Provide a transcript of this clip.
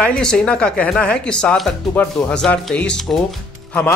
Israeli सेना का कहना है कि 7 अक्टूबर 2023 को हमास।